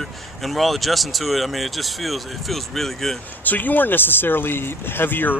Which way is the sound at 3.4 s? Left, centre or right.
Left.